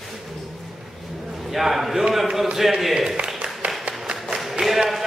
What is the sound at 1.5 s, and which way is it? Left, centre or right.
A man's voice, centre.